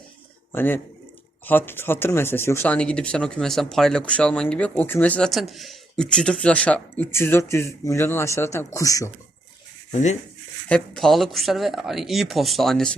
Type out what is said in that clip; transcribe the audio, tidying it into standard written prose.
Hani hatır meselesi. Yoksa hani gidip sen o kümesten parayla kuş alman gibi yok. O kümesi zaten 300-400 aşağı, 300-400 milyondan aşağı zaten kuş yok. Hani hep pahalı kuşlar ve hani iyi posta annesi.